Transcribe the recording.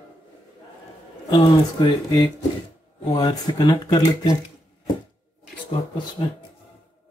अब हम इसको एक वायर से कनेक्ट कर लेते हैं इसको आपस में।